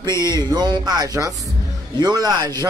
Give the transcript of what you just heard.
Peye yon ajans yon lajan.